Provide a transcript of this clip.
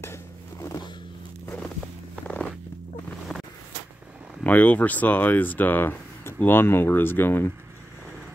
My oversized lawnmower is going.